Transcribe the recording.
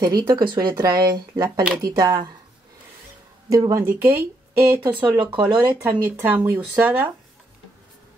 Que suele traer las paletitas de Urban Decay. Estos son los colores, también está muy usada.